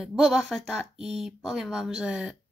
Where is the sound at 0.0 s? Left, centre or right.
Centre.